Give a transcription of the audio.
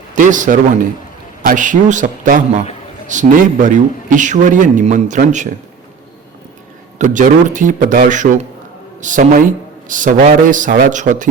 તે સર્વને આ શિવ સપ્તાહમાં સ્નેહભર્યું ઈશ્વરીય નિમંત્રણ છે, તો જરૂરથી પધારશો. સમય સવારે 6:30થી.